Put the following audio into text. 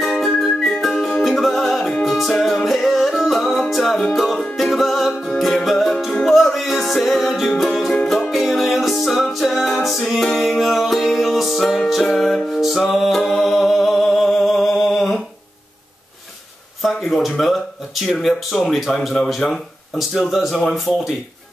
Think about a good time had a long time ago. Think about forgetting about your worries and your woes. Walking in the sunshine, sing a little sunshine song. Thank you, Roger Miller. That cheered me up so many times when I was young, and still does now I'm 40.